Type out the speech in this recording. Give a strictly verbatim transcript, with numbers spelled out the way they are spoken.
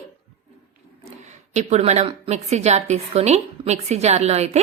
ఇప్పుడు మనం mixie jar తీసుకొని మిక్సీ జార్లో అయితే.